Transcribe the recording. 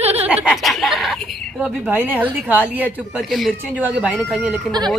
तो अभी भाई ने हल्दी खा ली है चुप करके, मिर्चें जो आगे भाई ने खाई है, लेकिन वो बहुत।